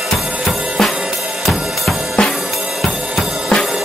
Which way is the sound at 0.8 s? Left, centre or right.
Centre.